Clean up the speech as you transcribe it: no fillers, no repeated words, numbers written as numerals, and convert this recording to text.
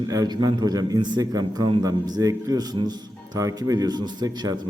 Ercüment Hocam Instagram kanalından bizi ekliyorsunuz, takip ediyorsunuz. Tek şartımız.